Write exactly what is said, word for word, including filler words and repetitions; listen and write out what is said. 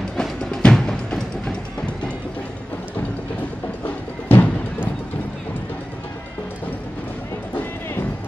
(no speech)